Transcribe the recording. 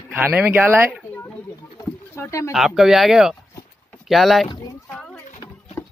खाने में क्या लाए? आपका भी आ गए हो, क्या लाए?